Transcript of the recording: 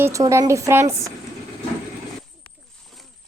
చూడండి ఫ్రెండ్స్.